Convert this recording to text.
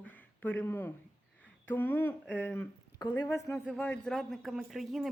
перемоги. Тому, коли вас називають зрадниками країни,